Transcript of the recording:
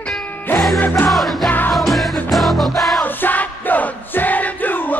Henry brought him down with his double barrel shotgun, sent him to a